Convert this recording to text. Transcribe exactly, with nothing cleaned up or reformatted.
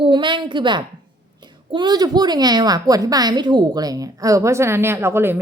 กูแม่งคือแบบ กูไม่รู้จะพูดยังไงวะกูอธิบายไม่ถูกอะไรเงี้ยเออเพราะฉะนั้นเนี่ยเราก็เลยไม่